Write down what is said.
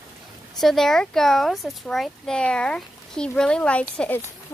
So there it goes. It's right there. He really likes it. It's